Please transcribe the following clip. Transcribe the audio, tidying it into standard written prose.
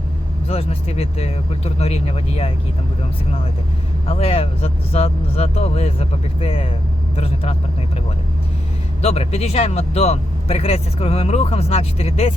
В залежності від культурного рівня водія, який там буде вам сигналити. Але за то ви запобігте дорожньо-транспортної пригоди. Добре, під'їжджаємо до перехрестя з круговим рухом, знак 4.10.